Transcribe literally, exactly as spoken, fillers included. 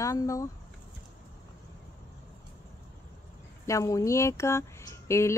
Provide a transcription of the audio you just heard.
La muñeca, el